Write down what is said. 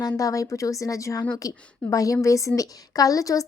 నందా వైపు చూసిన జానుకి భయం వేసింది. కళ్ళు చూస్తే.